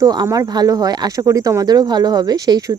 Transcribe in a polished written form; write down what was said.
তো আমার ভালো হয়, আশা করি তোমাদেরও ভালো হবে। সেই।